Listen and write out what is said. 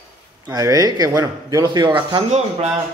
Ahí veis que bueno, yo lo sigo gastando, en plan,